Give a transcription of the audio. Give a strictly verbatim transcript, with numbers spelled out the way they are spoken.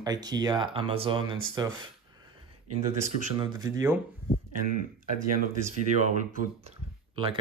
IKEA, Amazon and stuff in the description of the video. And at the end of this video, I will put, like